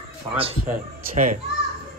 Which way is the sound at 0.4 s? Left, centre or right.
Centre.